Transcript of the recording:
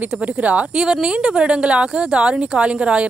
நடித்து வருகிறார். இவர் நீண்ட வருடங்களாக தாரிணி காளிங்கராயர்.